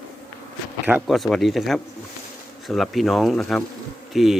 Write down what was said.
ครับก็สวัสดีนะครับ สำหรับพี่น้องนะครับที่